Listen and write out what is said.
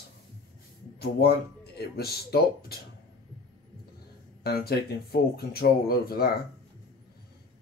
For one, it was stopped, and I'm taking full control over that.